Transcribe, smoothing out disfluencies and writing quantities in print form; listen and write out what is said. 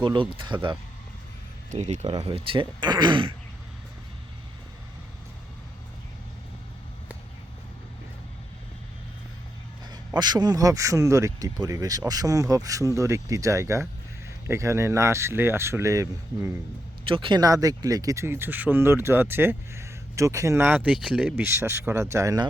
গোলকধাঁধা তৈরি করা হয়েছে। অসম্ভব সুন্দর একটি পরিবেশ, অসম্ভব সুন্দর একটি জায়গা। এখানে না আসলে আসলে চোখে না দেখলে, কিছু কিছু সৌন্দর্য আছে চোখে না দেখলে বিশ্বাস করা যায় না।